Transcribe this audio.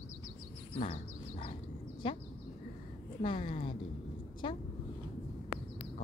まるちゃん、まるちゃん。